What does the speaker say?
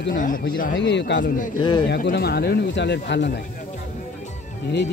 हाल्न खोजिरहेको कि यो कालोले भ्याकुलोमा हाल्यो नि उचालेर फाल्नलाई धेरै।